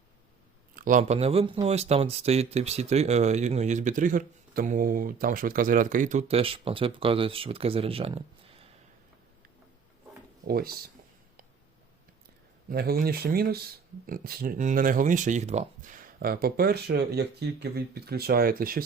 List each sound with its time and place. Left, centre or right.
0.8 s speech: right
10.4 s speech: right
12.7 s speech: right